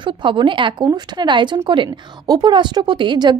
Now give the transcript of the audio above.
ভবনে এক অনুষ্ঠানের আয়োজন করেন উপরাষ্ট্রপতি।